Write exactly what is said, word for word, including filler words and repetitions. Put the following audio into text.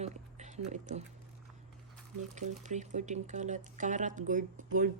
Ano ito? Nickel free fourteen karat, karat gold, gold.